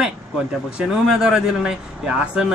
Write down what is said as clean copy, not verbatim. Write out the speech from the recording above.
नाही, कोणत्या पक्षाने उमेदवार दिला नाही, हे असं.